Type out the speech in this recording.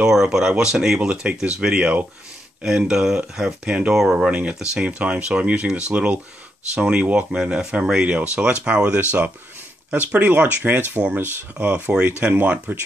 Pandora, but I wasn't able to take this video and have Pandora running at the same time, so I'm using this little Sony Walkman FM radio. So let's power this up. That's pretty large transformers for a 10 watt per